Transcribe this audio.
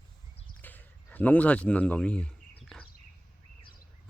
농사 짓는 놈이.